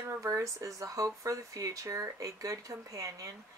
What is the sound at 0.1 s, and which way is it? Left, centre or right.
Speech, right.